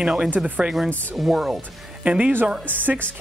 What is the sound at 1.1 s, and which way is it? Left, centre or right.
Speech, centre.